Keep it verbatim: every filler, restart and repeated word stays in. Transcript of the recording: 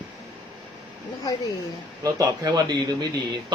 ไม่ค่อยดี เราตอบแค่ว่าดีหรือไม่ดี